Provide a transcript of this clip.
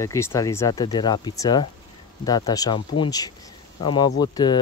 Cristalizată de rapiță, dat așa în pungi. Am avut.